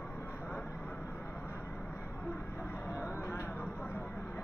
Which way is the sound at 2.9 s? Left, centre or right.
Left.